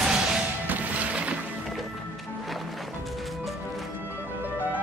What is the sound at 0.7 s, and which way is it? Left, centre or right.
Music, right.